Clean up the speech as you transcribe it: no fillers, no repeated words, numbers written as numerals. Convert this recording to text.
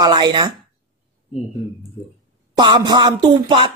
อะไรนะ ปามพามตูมปา